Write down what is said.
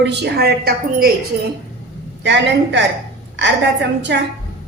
थोडीशी हळद टाकून घ्यायची. त्यानंतर अर्धा चमचा.